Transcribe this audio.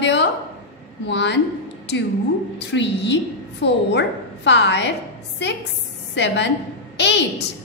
There. 1, 2, 3, 4, 5, 6, 7, 8.